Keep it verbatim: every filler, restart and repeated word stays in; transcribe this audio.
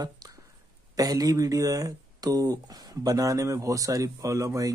पहली वीडियो है तो बनाने में बहुत सारी प्रॉब्लम आएंगी।